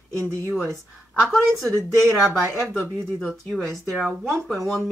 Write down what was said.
In the US. According to the data by FWD.us, there are 1.1